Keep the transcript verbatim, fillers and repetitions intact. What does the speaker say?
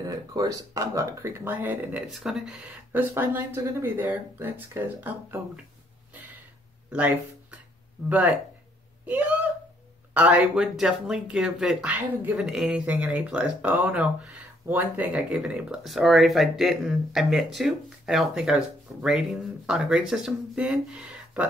And of course, I'm gonna creak my head, and it's gonna, those fine lines are gonna be there. That's 'cause I'm old. Life. But yeah, I would definitely give it, I haven't given anything an A plus. Oh no. One thing I gave an A plus, or if I didn't, I meant to. I don't think I was grading on a grade system then, but